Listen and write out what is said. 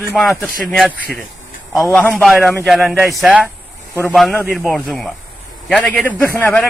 Manatlıq şirniyyat pişirir. Allahın bayramı gələndə isə qurbanlıq deyir borcum var. Ya da gedib 40 nəfərə.